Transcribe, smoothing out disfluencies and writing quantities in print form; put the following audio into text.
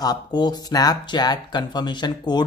आपको Snapchat confirmation code.